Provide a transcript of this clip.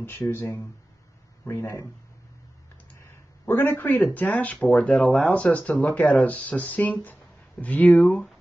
Choosing Rename. We're going to create a dashboard that allows us to look at a succinct view.